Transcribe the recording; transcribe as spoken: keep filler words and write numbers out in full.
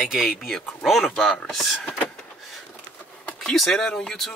They gave me a coronavirus. Can you say that on YouTube?